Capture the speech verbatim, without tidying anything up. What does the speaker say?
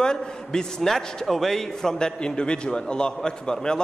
Be snatched away from that individual. Allahu Akbar. May Allah